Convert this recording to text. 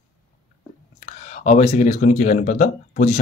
अब यसै गरी यसको नि के गर्नु पर्छ? पोजिसन।